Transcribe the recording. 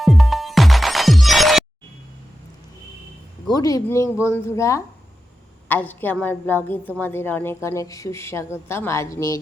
Good evening বন্ধুরা, আজকে আমার ব্লগে তোমাদের অনেক অনেক সুস্বাগতম। আজ নিয়ে